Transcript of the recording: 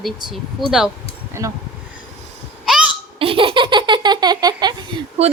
দিচ্ছি, ফু দাও, এনো ফু।